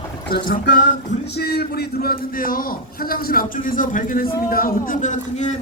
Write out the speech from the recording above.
자, 잠깐 분실물이 들어왔는데요. 화장실 앞쪽에서 발견했습니다. 운전면허증에.